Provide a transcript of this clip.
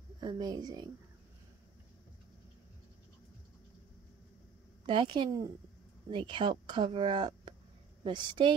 Amazing. That can like help cover up mistakes.